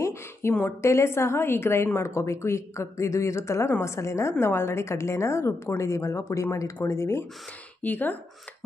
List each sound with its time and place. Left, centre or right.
0.0 s a sound: left
0.7 s a woman's voice: left
7.8 s speech: left